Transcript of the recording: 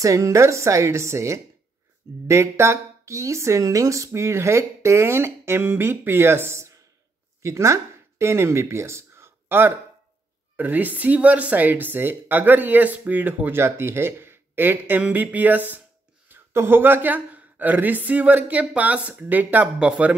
Sender side से data की sending speed है 10 Mbps, कितना? 10 Mbps। और रिसीवर साइड से अगर ये स्पीड हो जाती है 8 Mbps, तो होगा क्या, रिसीवर के पास डेटा बफर।